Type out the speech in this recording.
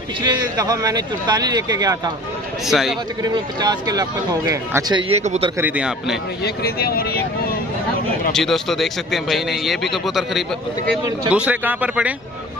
पिछले दफ़ा मैंने 44 लेके गया था। सही। तकरीबन 50 के लगभग हो गए। अच्छा, ये कबूतर खरीदे हैं आपने? ये खरीदे और ये। जी दोस्तों देख सकते हैं भाई ने ये भी कबूतर खरीद। दूसरे कहाँ पर पड़े?